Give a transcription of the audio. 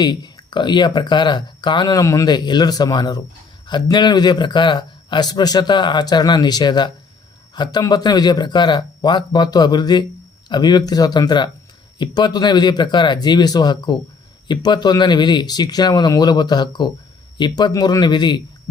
ಯ ಪ್ರಕಾರ ಕಾನೂನಿನ ಮುಂದೆ ಎಲ್ಲರೂ ಸಮಾನರು. 17ನೇ ವಿಧಿಯ ಪ್ರಕಾರ ಅಸ್ಪೃಶ್ಯತಾ ಆಚರಣಾ ನಿಷೇಧ. 19ನೇ ವಿಧಿಯ ಪ್ರಕಾರ ವಾಕ್ ಮತ್ತು ಅಭಿವ್ಯಕ್ತಿ ಸ್ವಾತಂತ್ರ್ಯ. 21ನೇ ವಿಧಿಯ ಪ್ರಕಾರ ಜೀವಿಸುವ ಹಕ್ಕು. 21ನೇ ವಿಧಿ ಶಿಕ್ಷಣ ಒಂದು ಮೂಲಭೂತ ಹಕ್ಕು. 23ನೇ ವಿಧಿ.